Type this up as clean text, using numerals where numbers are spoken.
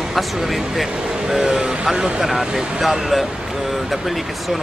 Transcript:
Assolutamente allontanate da quelli che sono.